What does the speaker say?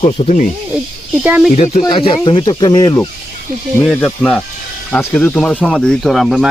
করছো তুমি? এটা আমি ঠিক করি নাই। আচ্ছা, তুমি তো একটা মেয়ে লোক, মেয়ে জাত না। আজকে যদি তোমার সমাধি দিত আমরা না।